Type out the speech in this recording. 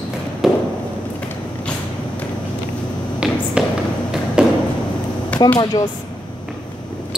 One more, Jules.